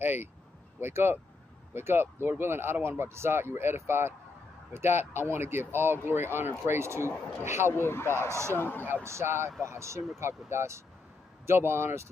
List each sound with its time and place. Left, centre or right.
0.0 s speech: right
7.7 s speech: left
8.3 s speech: right
8.5 s speech: left
9.0 s speech: right